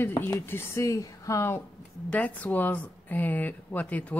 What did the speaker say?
You to see how that was what it